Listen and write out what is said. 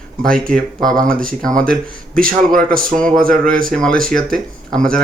ভাইকে বা বাংলাদেশিকে। আমাদের বিশাল বড় একটা শ্রমবাজার রয়েছে মালয়েশিয়াতে। আমরা যারা